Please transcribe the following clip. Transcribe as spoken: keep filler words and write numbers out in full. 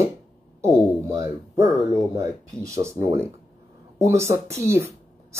Oh my world, oh my precious New Link. Uno so thief.